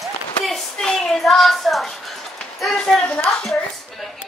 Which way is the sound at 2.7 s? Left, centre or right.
Centre.